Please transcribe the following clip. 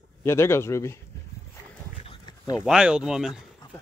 Yeah, there goes Ruby. Little wild woman.